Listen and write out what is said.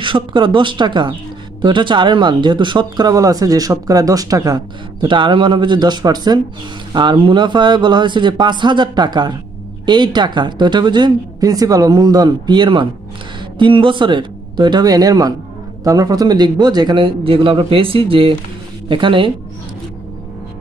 শতকরা 10 টাকা, তো এটা হচ্ছে আর এর মান, যেহেতু শতকরা বলা আছে যে শতকরা 10 টাকা, তো এটা আর এর মান হবে যে 10%। আর মুনাফায় বলা হয়েছে যে 5,000 টাকার এই টাকার, তো এটা হবে যে প্রিন্সিপাল বা মূলধন পি এর মান 3 বছরের, তো এটা হবে এন এর মান। তো আমরা প্রথমে লিখবো যে এখানে যেগুলো আমরা পেয়েছি, যে এখানে।